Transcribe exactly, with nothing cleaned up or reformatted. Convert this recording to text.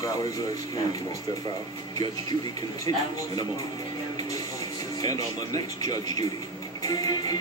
Boys are excused. You may step out. Judge Judy continues in a moment. And on the next Judge Judy.